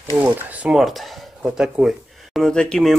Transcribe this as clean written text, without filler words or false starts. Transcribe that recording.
Вот, смарт. Вот такой. Ну, такими.